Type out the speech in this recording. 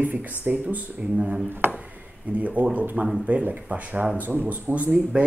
Status in the old Ottoman Empire, like Pasha and so on, was Husni Bey.